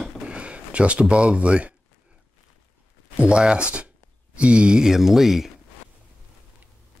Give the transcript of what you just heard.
Just above the last E in Lee.